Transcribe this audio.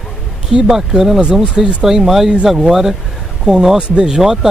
Que bacana, nós vamos registrar imagens agora com o nosso DJI.